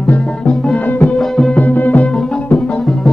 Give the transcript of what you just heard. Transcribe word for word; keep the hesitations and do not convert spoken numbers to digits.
(no speech)